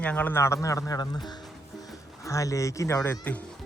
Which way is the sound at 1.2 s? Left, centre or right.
Centre.